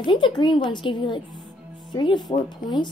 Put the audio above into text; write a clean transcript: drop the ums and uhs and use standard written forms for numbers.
I think the green ones give you like 3 to 4 points.